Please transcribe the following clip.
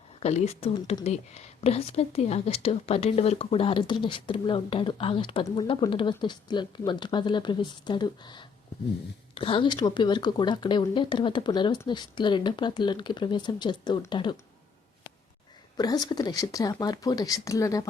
కలిగిస్తూ ఉంటుంది. బృహస్పతి ఆగస్టు 12 వరకు కూడా ఆరుద్ర నక్షత్రంలో ఉంటాడు. ఆగస్టు 13న పునర్వసు నక్షత్రంలోకి మొదటి పాదంలో ప్రవేశిస్తాడు. ఆగస్టు 30 వరకు కూడా అక్కడే ఉండి ఆ తర్వాత పునర్వసు నక్షత్రంలో రెండో పాదంలోనికి ప్రవేశం చేస్తూ ఉంటాడు. బృహస్పతి నక్షత్ర మార్పు నక్షత్రంలోనే.